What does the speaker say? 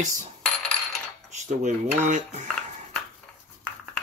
Just the way we want it.